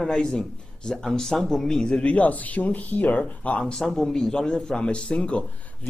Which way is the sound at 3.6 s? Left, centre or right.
Centre.